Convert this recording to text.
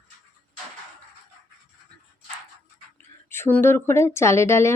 সুন্দর করে চালে ডালে।